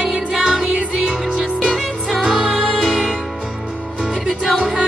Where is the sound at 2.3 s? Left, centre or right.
Right.